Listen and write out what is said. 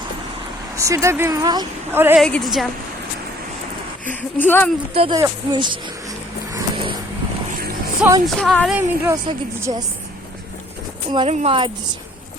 Şurada BİM var. Oraya gideceğim. Lan burada da yokmuş. Son çare Migros'a gideceğiz. Umarım vardır.